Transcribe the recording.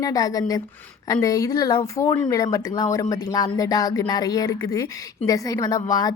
Talk அந்த அந்த இதுலலாம் ஃபோன் விளம்பரத்துக்குலாம் வரும் பார்த்தீங்களா, அந்த டாக் நிறைய இருக்குது. இந்த சைடு வந்தால்.